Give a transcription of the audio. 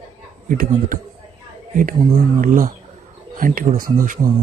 வீட்டுக்கு வந்துட்டேன். வீட்டுக்கு வந்ததும் நல்லா ஆன்ட்டி கூட சந்தோஷமாக.